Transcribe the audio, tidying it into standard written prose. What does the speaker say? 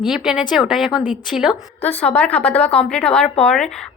Gift এনেছে, ওটাই এখন দিচ্ছিল। তো সবার খাবার দাবার কমপ্লিট হওয়ার পর।